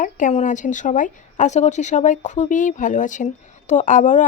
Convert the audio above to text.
কেমন আছেন সবাই? আশা করছি সবাই খুবই ভালো আছেন। তো আবারও।